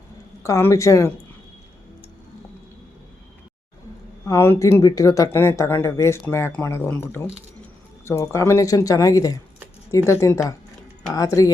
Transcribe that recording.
Combination. ಅವ್ನು ತಿಂದುಬಿಟ್ಟಿರೋ ತಟ್ಟೆನೇ ತಗೊಂಡೆ, waste ಯಾಕೆ ಮಾಡೋದು ಅಂದ್ಬಿಟ್ಟು. ಸೊ ಕಾಂಬಿನೇಷನ್ ಚೆನ್ನಾಗಿದೆ ತಿಂತ ತಿಂತ. ಆದರೆ.